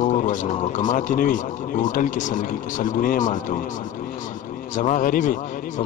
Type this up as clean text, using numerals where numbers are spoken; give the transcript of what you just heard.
وژنم او که ماتې نه وي، په هوټل کې سلګونی ماتوم. زما غریبې. په.